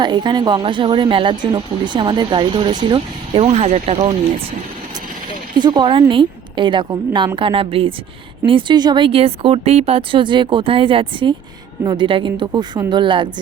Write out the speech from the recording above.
এখানে গঙ্গাসাগরে মেলার জন্য পুলিশে আমাদের গাড়ি ধরেছিল এবং 1000 টাকাও নিয়েছে। কিছু করার নেই। এই দেখো নামখানা ব্রিজ, নিশ্চয়ই সবাই গেস করতেই পারছো যে কোথায় যাচ্ছি। নদীটা কিন্তু খুব সুন্দর লাগছে।